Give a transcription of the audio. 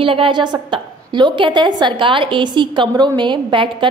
लगाया जा सकता। लोग कहते हैं सरकार एसी कमरों में बैठकर।